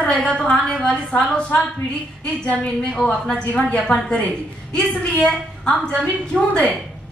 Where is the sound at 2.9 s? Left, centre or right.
Centre.